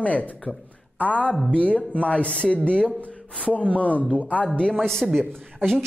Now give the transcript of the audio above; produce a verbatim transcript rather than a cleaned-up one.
Geométrica. A B mais C D formando A D mais C B. A gente